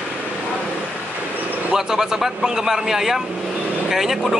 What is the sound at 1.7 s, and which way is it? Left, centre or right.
A man's voice, centre.